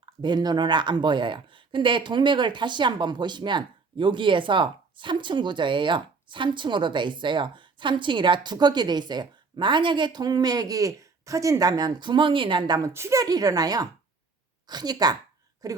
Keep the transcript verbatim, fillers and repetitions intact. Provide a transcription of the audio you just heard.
맨눈으로는 안 보여요. 근데 동맥을 다시 한번 보시면 여기에서 삼 층 구조예요. 삼 층으로 돼 있어요. 삼 층이라 두껍게 돼 있어요. 만약에 동맥이 터진다면, 구멍이 난다면 출혈이 일어나요. 크니까. 그리고